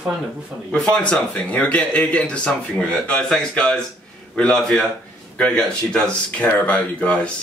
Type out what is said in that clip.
We'll find something. He'll get into something with it. Guys, thanks guys. We love you. Greg actually does care about you guys.